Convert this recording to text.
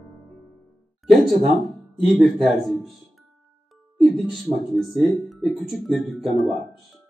Genç adam iyi bir terziymiş. Bir dikiş makinesi ve küçük bir dükkanı varmış.